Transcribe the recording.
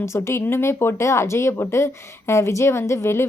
சொல்லிட்டு இன்னுமே போட்டு அஜயை போட்டு விஜய் வந்து வெளு.